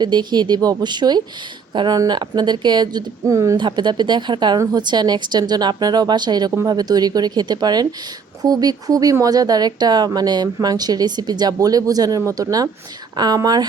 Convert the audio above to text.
দেখিয়ে দেবো অবশ্যই, কারণ আপনাদেরকে যদি ধাপে ধাপে দেখার কারণ হচ্ছে নেক্সট টাইম যেন আপনারাও বাসায় এরকমভাবে তৈরি করে খেতে পারেন। খুবই খুবই মজাদার একটা মানে মাংসের রেসিপি, যা বলে বোঝানোর মতো না। আমার।